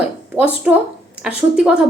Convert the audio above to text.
স্পষ্ট আর সত্যি কথা।